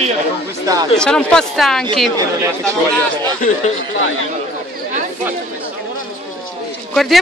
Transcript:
Sono un po' stanchi. Guardiamo.